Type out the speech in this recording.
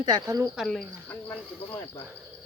จะทะลุกันเลยค่ะ มันจะบ่มืดบ่